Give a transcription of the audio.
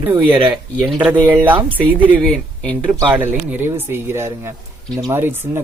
உயர என்றதையெல்லாம் செய்திருவேன் என்று பாடலை நிறைவு செய்கிறாருங்க. இந்த மாதிரி சின்ன.